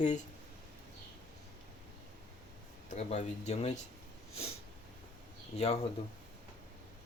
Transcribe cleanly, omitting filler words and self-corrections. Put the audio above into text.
Треба відділити ягоду.